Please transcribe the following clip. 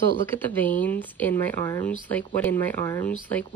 So look at the veins in my arms, like what in my arms, like.